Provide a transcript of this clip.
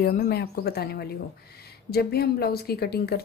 में मैं आपको बताने वाली हूँ। जब भी हम ब्लाउज़ की कटिंग करते